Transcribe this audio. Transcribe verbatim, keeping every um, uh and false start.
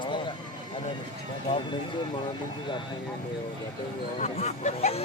నుంచి మన నుంచి.